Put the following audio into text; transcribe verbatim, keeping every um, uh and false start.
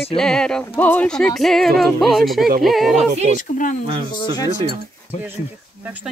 Эклеров, больше эклеров, больше эклеров. Слишком рано нужно было жать свеженьких. Так что.